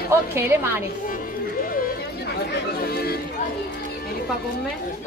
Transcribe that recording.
Ok, le mani. Vieni qua con me.